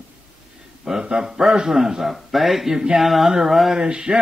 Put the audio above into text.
But if the first one is a fake, you can't underwrite a ship.